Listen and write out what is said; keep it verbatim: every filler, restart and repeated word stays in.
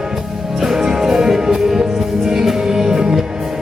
ทั้งที่เธอยังเหลือสิ่งที่ยิ่งใหญ่